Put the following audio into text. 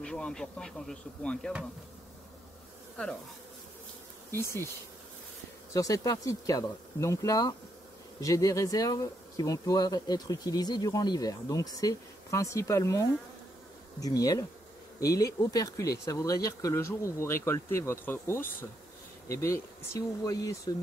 Toujours important quand je secoue un cadre. Alors, ici, sur cette partie de cadre, donc là, j'ai des réserves qui vont pouvoir être utilisées durant l'hiver. Donc c'est principalement du miel et il est operculé. Ça voudrait dire que le jour où vous récoltez votre hausse, eh bien, si vous voyez ce